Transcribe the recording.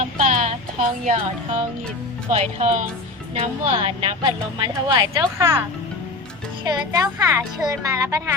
ำปลาทองหยอดทองหยิบฝอยทอง น้ำหวาน น้ำอัดลมมาถวายเจ้าค่ะ เชิญเจ้าค่ะ เชิญมารับประทาน